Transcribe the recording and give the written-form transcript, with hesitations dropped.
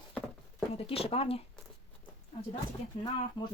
Ну, такі шикарні адідасики на можна.